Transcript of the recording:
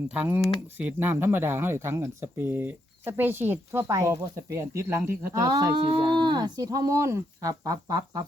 ถังฉีดน้ำธรรมดาเฮาถังอันสเปรย์ สเปรย์ฉีดทั่วไป บ่สเปรย์อันติดหลังที่เขาเจ้าใส่ฉีดยานะ ฉีดฮอร์โมน ครับปรับ